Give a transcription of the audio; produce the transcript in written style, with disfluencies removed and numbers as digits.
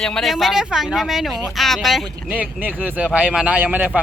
ยังไม่ได้ ยังไม่ได้ฟังใช่ไหมหนู ไป นี่คือเซอร์ไพรส์มานะยังไม่ได้ฟัง